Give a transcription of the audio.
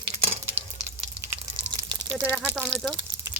কেটে রাখা টমেটো।